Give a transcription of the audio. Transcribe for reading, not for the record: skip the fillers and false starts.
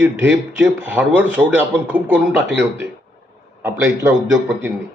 ढेपचे forward सौदे आपण खूप करून टाकले होते आपल्या इथल्या उद्योगपतींनी.